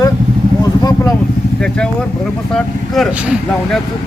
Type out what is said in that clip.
मोजमाप लावून त्याच्यावर भरमसाठ कर लावण्याचं.